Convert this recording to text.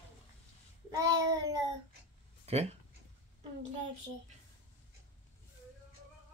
¿Qué? Leche.